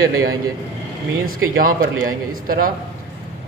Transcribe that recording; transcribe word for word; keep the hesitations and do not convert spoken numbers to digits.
ले आएंगे, मीन्स के यहाँ पर ले आएंगे इस तरह।